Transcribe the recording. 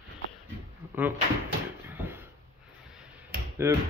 Oh. Yep.